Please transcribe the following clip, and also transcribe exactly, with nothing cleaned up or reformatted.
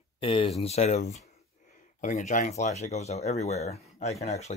Is instead of having a giant flash that goes out everywhere, I can actually